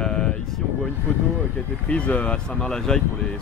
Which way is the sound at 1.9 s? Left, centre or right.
Centre.